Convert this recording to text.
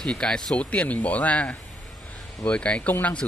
Thì cái số tiền mình bỏ ra với cái công năng sử